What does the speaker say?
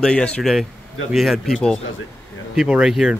Day yesterday, we had people right here in